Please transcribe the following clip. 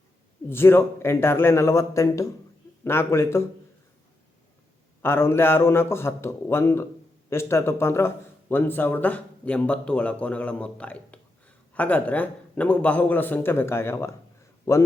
0, ಎಂಟಾರ್ಲೆ 48, ನಾಲ್ಕು ಉಳಿತು, ಆರು ಒಂದಲೇ ಆರು, ನಾಲ್ಕು 10, ಒಂದು ಎಷ್ಟಾಯ್ತಪ್ಪ ಅಂದ್ರೆ 1080 ಒಳಕೋನಗಳ ಮೊತ್ತ ಆಯಿತು. ಹಾಗಾದರೆ ನಮಗೆ ಬಾಹುಗಳ ಸಂಖ್ಯೆ ಬೇಕಾಗ್ಯಾವ.